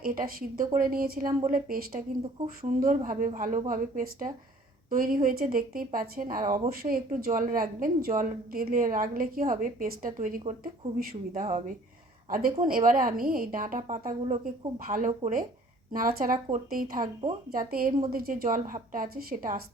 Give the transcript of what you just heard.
এটা সিদ্ধ করে নিয়েছিলাম বলে পেস্টটা কিন্তু খুব সুন্দরভাবে ভালোভাবে পেস্টটা তৈরি হয়েছে, দেখতেই পাচ্ছেন। আর অবশ্যই একটু জল রাখবেন, জল দিলে রাখলে কি হবে, পেস্টটা তৈরি করতে খুবই সুবিধা হবে। আর দেখুন, এবারে আমি এই ডাঁটা পাতাগুলোকে খুব ভালো করে নাড়াচাড়া করতেই থাকবো, যাতে এর মধ্যে যে জল ভাবটা আছে সেটা আস্তে।